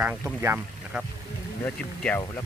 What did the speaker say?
างต้มยำนะครับ เนื้อจิ้มแจ่วแล้ว